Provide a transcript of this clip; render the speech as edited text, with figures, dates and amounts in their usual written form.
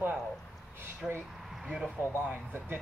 Cloud, straight, beautiful lines that did.